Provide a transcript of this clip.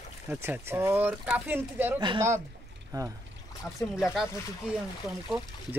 अच्छा, अच्छा। और काफी इंतजारों के बाद हाँ। आपसे मुलाकात हो चुकी है हमको।